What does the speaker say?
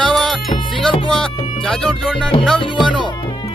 સિંગલકુવા, જાજોડ જોડના નવ યુવાનો.